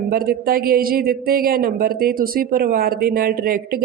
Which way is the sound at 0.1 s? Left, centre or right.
Right.